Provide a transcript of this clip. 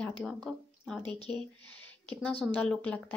दिखाती हूँ आपको। और देखिए कितना सुंदर लुक लगता है।